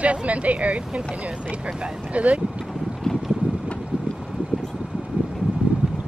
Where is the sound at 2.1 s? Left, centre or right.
Right.